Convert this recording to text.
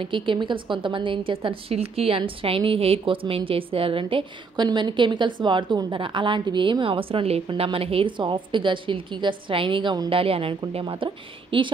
మనకి కెమికల్స్ కొంతమంది ఏం చేస్తారు, silky and shiny hair కోసం ఏం చేస్తారంటే కొన్ని మంది కెమికల్స్ వాడుతూ ఉంటారు. అలాంటివి ఏమి అవసరం లేకుండా మన హెయిర్ సాఫ్ట్గా, సిల్కీగా, షైనీగా ఉండాలి అని అనుకుంటే మాత్రం ఈ.